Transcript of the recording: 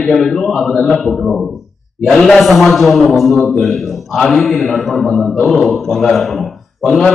ಕೇಳಿದ್ರು ಅದನ್ನೆಲ್ಲ ಕೊಟ್ಟರು ಅವರು. ಎಲ್ಲ ಸಮಾಜವನ್ನು ಒಂದು ಅಂತ ಹೇಳಿದ್ರು. ಆ ರೀತಿಯಲ್ಲಿ ನಡ್ಕೊಂಡು ಬಂದಂತವರು ಬಂಗಾರಪ್ಪನು. ಬಂಗಾರ.